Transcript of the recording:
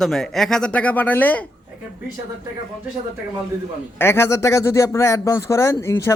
1000 টাকা পাঠালে 20,000 টাকা, 50,000 টাকা মাল দিয়ে দিব আমি। 1000 টাকা যদি আপনারা অ্যাডভান্স করেন ইনশাল্লাহ।